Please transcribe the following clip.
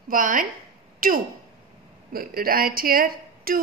1, 2. We will write here 2.